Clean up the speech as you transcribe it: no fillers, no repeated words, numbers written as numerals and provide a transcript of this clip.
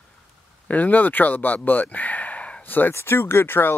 There's another trilobite butt. So that's two good